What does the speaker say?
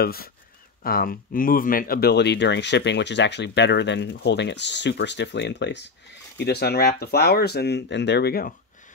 Of movement ability during shipping, which is actually better than holding it super stiffly in place. You just unwrap the flowers, and there we go.